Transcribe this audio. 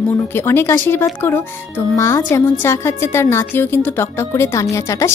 মনুকে অনেক আশীর্বাদ করো। তো মা যেমন চা খাচ্ছে, তার নাতিও কিন্তু টকটক করে তানিয়া চাটা।